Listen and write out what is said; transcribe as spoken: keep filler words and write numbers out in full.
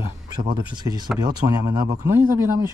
Przewody wszystkie gdzieś sobie odsłaniamy na bok. No i zabieramy się.